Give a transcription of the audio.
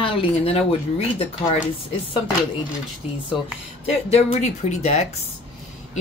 Channeling, and then I would read the card. It's something with ADHD. So they're really pretty decks.